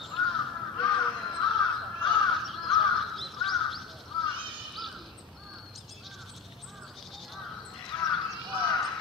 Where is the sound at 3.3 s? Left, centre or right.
Left.